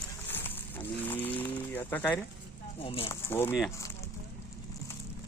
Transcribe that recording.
आणि याचा काय रे? ओमिया. ओमिया.